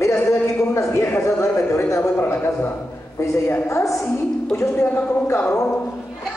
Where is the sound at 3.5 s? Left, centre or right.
Left.